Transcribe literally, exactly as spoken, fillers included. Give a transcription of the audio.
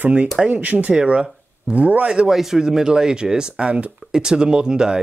From the ancient era right the way through the Middle Ages and to the modern day.